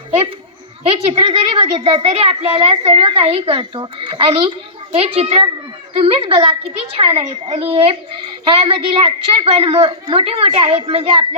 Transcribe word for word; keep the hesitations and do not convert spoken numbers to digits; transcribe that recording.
हे हे चित्र जरी बघितलं तरी आपल्याला सर्व काही कळतो आणि हे चित्र तुम्हीच बघा किती छान आहेत आणि हे ह्यामधील अक्षर पण मो मोठे मोठे आहेत, म्हणजे आपल्या.